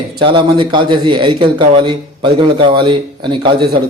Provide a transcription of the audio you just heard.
చాలా మంది కాల్ చేసి 5 కిలోలు కావాలి, 10 కిలోలు కావాలి అని కాల్ చేసి.